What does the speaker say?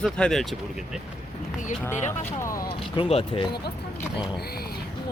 어디서 타야 될지 모르겠네. 이렇게 아. 내려가서 그런 것 같아. 뭔가 버스 타는 게 어.